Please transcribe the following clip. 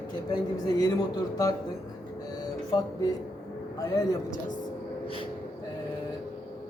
Kepengimize yeni motoru taktık. Ufak bir ayar yapacağız.